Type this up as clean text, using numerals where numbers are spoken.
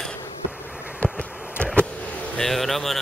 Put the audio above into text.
Uriya.